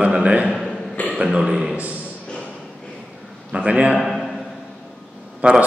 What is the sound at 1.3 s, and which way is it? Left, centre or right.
Speech, centre.